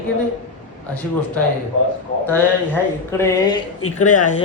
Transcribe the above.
की नाही, अशी गोष्ट आहे. तर ह्या इकडे इकडे आहे.